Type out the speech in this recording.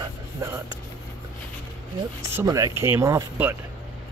Not. Yep, some of that came off, but